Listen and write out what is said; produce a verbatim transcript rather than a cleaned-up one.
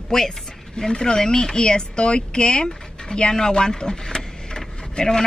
Pues, dentro de mí, y estoy que ya no aguanto. Pero bueno.